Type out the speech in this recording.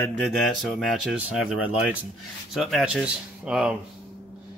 I did that so it matches. I have the red lights, and so it matches.